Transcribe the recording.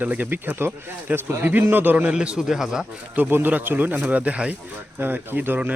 লাগে বিখ্যাত তেজপুর বিভিন্ন ধরনের লিচু দেখা যায়। তো বন্ধুরা চলুন আপনারা দেখাই কি ধরনের।